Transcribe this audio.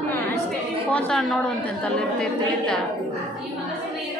ಅಷ್ಟೇ. ಫೋನ್ ತಗೊಂಡು ನೋಡುವಂತೆ ಅಂತ ಅಲ್ಲಿ ಇರ್ತೈತೆ ತಿಳಿತಾ.